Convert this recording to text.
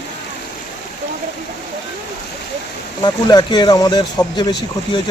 খানাকুল একের আমাদের সবচেয়ে বেশি ক্ষতি হয়েছে।